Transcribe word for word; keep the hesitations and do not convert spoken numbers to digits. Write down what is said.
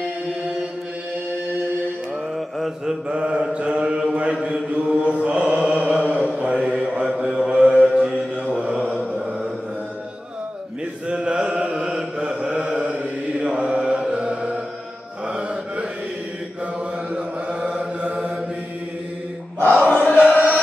وأثبت الوجد خطي عبرات وبدا مثل البهر على خديك والعالم.